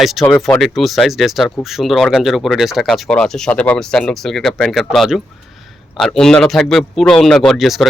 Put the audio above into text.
সাইজটা হবে 42 সাইজ। ড্রেসটার খুব সুন্দর অর্গানজার উপরে ড্রেসটা কাজ করা আছে। সাথে পাবেন স্যান্ডং সিল্কের একটা প্যান্ট কাট প্লাজো। আর ওন্নাটা থাকবে পুরো ওন্না গর্জিয়াস করে।